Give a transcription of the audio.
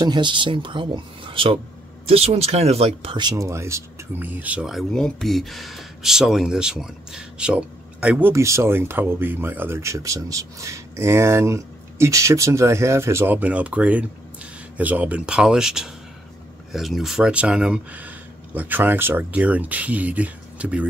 Has the same problem. So this one's kind of like personalized to me, so I won't be selling this one. So I will be selling probably my other Chibsons, and each Chibson that I have has all been upgraded, has all been polished, has new frets on them. Electronics are guaranteed to be